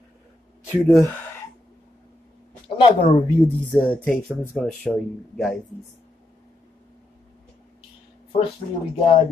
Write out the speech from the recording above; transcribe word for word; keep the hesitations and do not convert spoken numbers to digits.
To the, I'm not gonna review these uh, tapes. I'm just gonna show you guys these. First video we got.